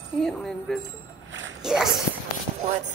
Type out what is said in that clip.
Yes. What's